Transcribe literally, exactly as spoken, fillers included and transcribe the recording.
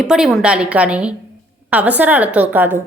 ముడిపడి ఉండాలి కానీ అవసరాలతో కాదు.